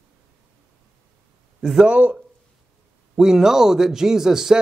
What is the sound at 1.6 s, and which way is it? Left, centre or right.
Speech, centre.